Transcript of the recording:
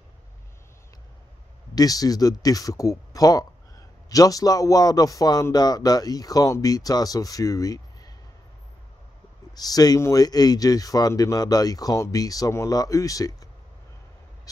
This is the difficult part. Just like Wilder found out that he can't beat Tyson Fury, same way AJ finding out that he can't beat someone like Usyk.